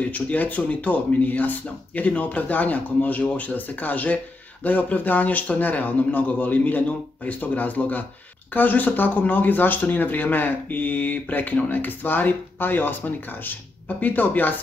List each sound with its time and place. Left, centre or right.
0.0 s speech: left